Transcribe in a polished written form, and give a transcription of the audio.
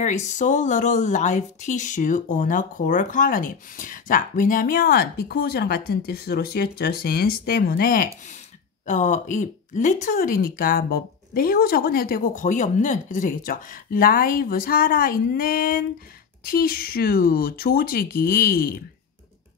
There is so little live tissue on a coral colony. 자, 왜냐면 because랑 같은 뜻으로 쓰였죠. Since 때문에 이 little이니까 뭐 매우 적은 해도 되고 거의 없는 해도 되겠죠. live 살아있는 tissue 조직이.